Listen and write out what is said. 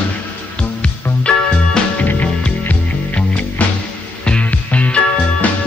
(no speech)